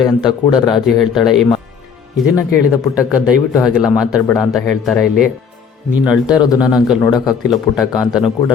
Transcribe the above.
ಅಂತ ಕೂಡ ರಾಜಿ ಹೇಳ್ತಾಳೆ. ಇದನ್ನ ಕೇಳಿದ ಪುಟ್ಟಕ್ಕ ದಯವಿಟ್ಟು ಹಾಗೆಲ್ಲ ಮಾತಾಡಬೇಡ ಅಂತ ಹೇಳ್ತಾರೆ. ಇಲ್ಲಿ ನೀನು ಅಳ್ತಾ ಇರೋದು ನಾನು ಅಂಕಲ್ ನೋಡೋಕ್ಕಾಗ್ತಿಲ್ಲ ಪುಟ್ಟಕ್ಕ ಅಂತಲೂ ಕೂಡ.